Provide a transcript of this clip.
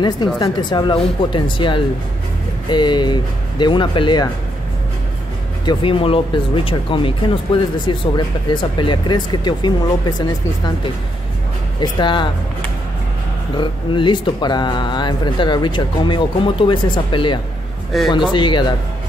En este instante se habla un potencial de una pelea Teofimo López, Richard Commey. ¿Qué nos puedes decir sobre esa pelea? ¿Crees que Teofimo López en este instante está listo para enfrentar a Richard Commey? ¿O cómo tú ves esa pelea cuando se llegue a dar?